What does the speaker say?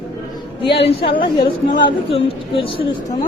Diğer inşallah yarışmalarda görüşürüz, tamam.